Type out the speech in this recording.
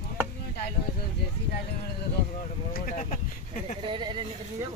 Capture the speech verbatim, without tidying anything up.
Dialogue চলছে, সেই dialogue মেরে দিল দশ বারোটা বড় বড় ডায়লগ। এটা এটা এটা নিয়ে যাবো।